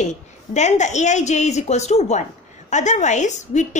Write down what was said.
Then the Aij is equals to 1. Otherwise, we